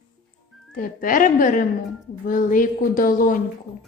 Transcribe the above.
Тепер беремо велику долоньку.